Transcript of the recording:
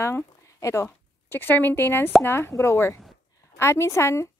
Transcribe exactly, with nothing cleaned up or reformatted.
Ito, Chicser Maintenance na grower. At minsan,